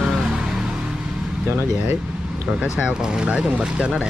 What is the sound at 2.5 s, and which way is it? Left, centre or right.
Speech, centre.